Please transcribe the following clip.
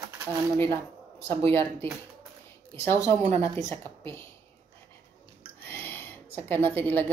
Ano nila, sa Boyardi. Isawsaw muna natin sa kape. Saka natin ilagay.